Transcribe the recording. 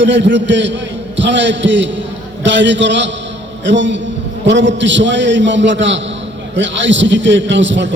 বিরুদ্ধে থানায় একটি ডায়েরি করা এবং পরবর্তী সময়ে এই মামলাটা ওই আইসিটিতে ট্রান্সফার করা।